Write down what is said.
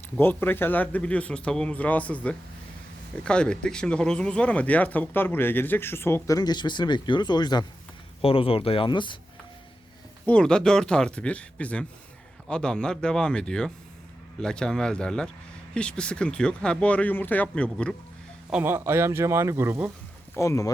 Gold Brakeller'de biliyorsunuz tavuğumuz rahatsızdı. Kaybettik. Şimdi horozumuz var ama diğer tavuklar buraya gelecek. Şu soğukların geçmesini bekliyoruz. O yüzden horoz orada yalnız. Burada 4+1 bizim adamlar devam ediyor. Lakenvelderler. Hiçbir sıkıntı yok. Ha, bu ara yumurta yapmıyor bu grup. Ama Ayam Cemani grubu 10 numara.